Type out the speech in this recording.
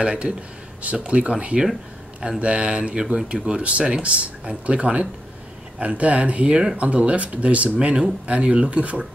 Highlighted. So click on here, and then you're going to go to settings and click on it, and then here on the left there's a menu, and you're looking for